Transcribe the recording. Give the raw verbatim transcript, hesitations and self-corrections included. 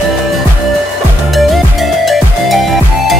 (no speech)